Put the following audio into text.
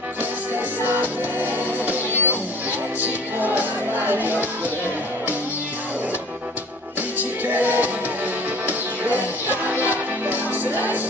Quest'estate ci corre. Dici che.